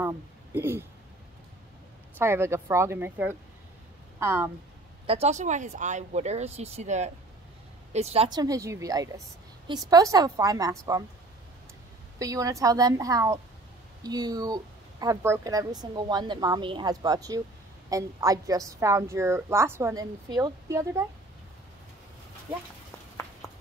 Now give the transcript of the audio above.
Sorry, I have like a frog in my throat. That's also why his eye waters. You see that's from his uveitis. He's supposed to have a fly mask on, but you want to tell them how you have broken every single one that mommy has bought you, and I just found your last one in the field the other day? Yeah.